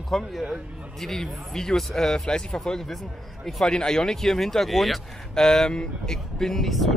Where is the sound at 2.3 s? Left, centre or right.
Centre.